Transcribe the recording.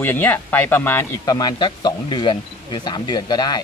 อย่างเงี้ยไปประมาณอีกประมาณสัก2 เดือนหรือ 3 เดือนก็ได้